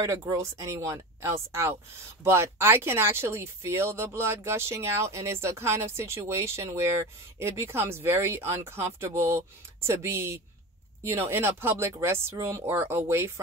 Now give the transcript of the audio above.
To gross anyone else out, but I can actually feel the blood gushing out, and it's the kind of situation where it becomes very uncomfortable to be, you know, in a public restroom or away from.